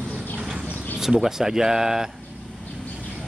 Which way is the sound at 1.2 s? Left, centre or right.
Centre.